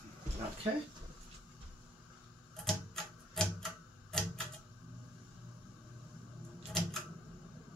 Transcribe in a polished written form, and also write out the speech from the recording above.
Okay.